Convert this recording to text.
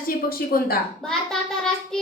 राष्ट्रीय पक्षी कोणता? भारताचा राष्ट्रीय.